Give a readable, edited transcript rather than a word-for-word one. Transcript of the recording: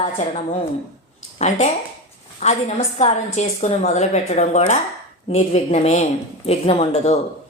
ఆచరణము అంటే అది నమస్కారం చేసుకుని మొదలు పెట్టడం కూడా నిర్విఘ్నమే, విఘ్నం ఉండదు.